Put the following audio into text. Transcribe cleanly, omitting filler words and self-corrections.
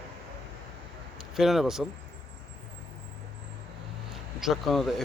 Frene basalım. Uçak kanadı.